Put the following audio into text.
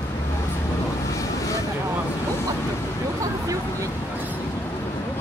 だから、ローマって量感強く見えて。